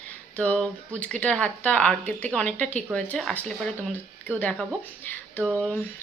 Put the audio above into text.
তো পুচকিটার হাতটা আগের থেকে অনেকটা ঠিক হয়েছে, আসলে পরে তোমাদেরকেও দেখাবো। তো।